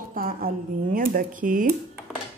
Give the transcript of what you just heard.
Cortar a linha daqui.